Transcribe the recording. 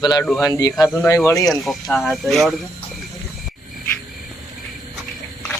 પેલા ડોહાને દેખાતું નહીં વળી અને કોક થાય તો.